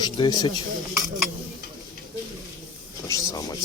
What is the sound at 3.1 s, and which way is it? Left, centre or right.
Speech, centre.